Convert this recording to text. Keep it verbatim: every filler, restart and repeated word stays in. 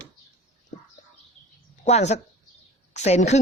กว้างสัก เซนครึ่ง